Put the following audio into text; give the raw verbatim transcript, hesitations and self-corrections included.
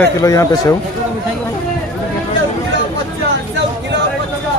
Kilo यहाँ पे save.